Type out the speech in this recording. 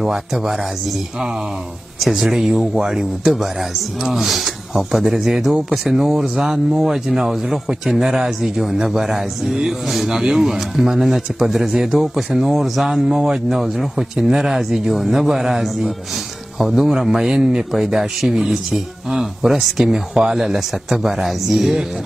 واته به راځي، چې زړه یې وغواړي اوده به راځي. او په درزېدو پسې نور ځان مه وژنه، او زړه خو چې نه راځي جو نه به راځي. مننه چې په درزېدو پسې نور ځان مه وژنه، او زړه خو چې نه راځي جو نه به راځي. او دومره مین مې پیدا شوي دي چې ورځ کې مې خواله لسه ته به راځي.